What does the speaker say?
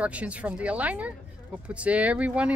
Instructions from the aligner, who puts everyone